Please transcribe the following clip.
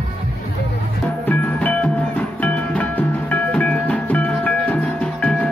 (no speech)